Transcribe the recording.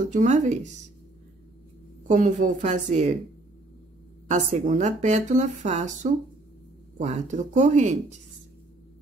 De uma vez. Como vou fazer a segunda pétala, faço 4 correntes.